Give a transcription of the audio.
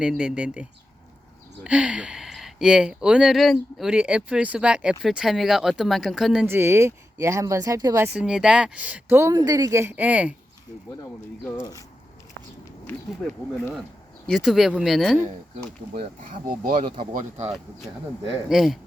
네네네네. 이거 예, 오늘은 우리 애플 수박, 애플 참외가 어떤 만큼 컸는지 예, 한번 살펴봤습니다. 도움드리게, 예, 그 뭐냐면 이거 유튜브에 보면은 유튜브에 보면은 예, 그 뭐야 다 뭐가 좋다 뭐가 좋다 그렇게 하는데 예.